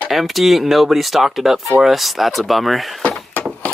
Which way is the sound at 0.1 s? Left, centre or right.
Centre.